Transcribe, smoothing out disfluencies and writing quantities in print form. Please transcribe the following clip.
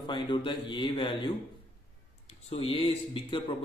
Find out the A value. So A is bigger.